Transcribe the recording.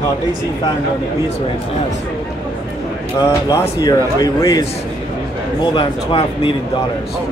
Called AC Fund and B3MS. Last year, we raised more than $12 million.